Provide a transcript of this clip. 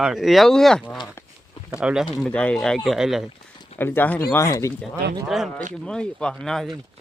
એવું છે. આપણે હે ને બધા આગળ આવેલા અડધા હે ને વાહે રહી ગયા. તો મિત્રો હે ને પછી મળીએ પાછા ના જઈને.